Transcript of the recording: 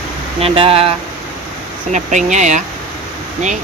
Ini ada snap ringnya ya. Ini.